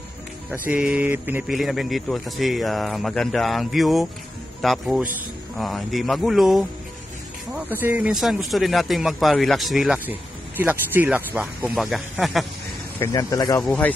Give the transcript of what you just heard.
Kasi pinipili namin dito kasi maganda ang view, tapos hindi magulo. Oh, kasi minsan gusto din natin magpa-relax-relax eh. Chillax-chillax ba, kumbaga. Ganyan talaga buhay.